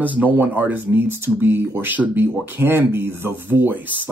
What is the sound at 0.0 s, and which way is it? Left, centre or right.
Speech, right.